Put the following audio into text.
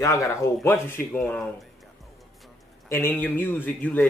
Y'all got a whole bunch of shit going on. And in your music, you let